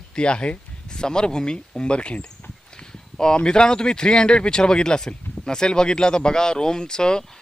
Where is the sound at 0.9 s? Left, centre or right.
Centre.